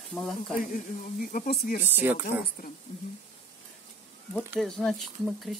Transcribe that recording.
Молока. Вопрос веры стоял, да, остро? Угу. Вот, значит, мы.